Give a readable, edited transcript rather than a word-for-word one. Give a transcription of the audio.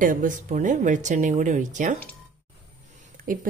Table spoon വെളിച്ചെണ്ണയും കൂടി ഒഴിക്കാം. ഇപ്പം